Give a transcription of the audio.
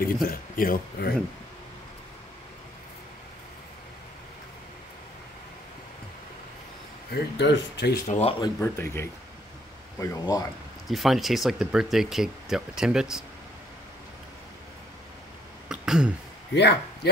To get that, you know, all right. It does taste a lot like birthday cake. Like a lot. Do you find it tastes like the birthday cake Timbits? Yeah.